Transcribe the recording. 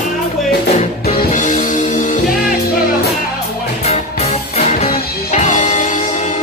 Highway, Jacksboro Highway.